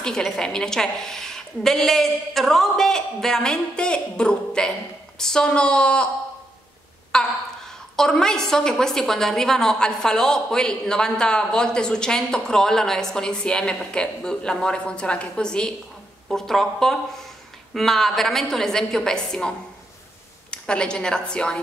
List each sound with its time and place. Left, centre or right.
0.0 s a woman's voice: centre
7.1 s a sound: centre
7.9 s a woman's voice: centre
20.5 s a woman's voice: centre